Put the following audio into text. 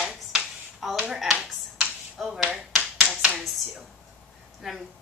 X all over x over x minus 2. And I'm